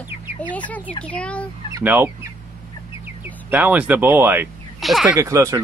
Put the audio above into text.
Is this one the girl? Nope. That one's the boy. Let's take a closer